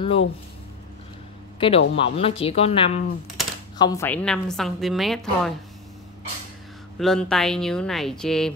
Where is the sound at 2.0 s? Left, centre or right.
Left; by 5.5 s centre.